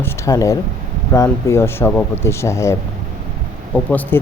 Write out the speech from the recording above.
অনুষ্ঠানের প্রাণপ্রিয় সভাপতি সাহেব। উপস্থিত।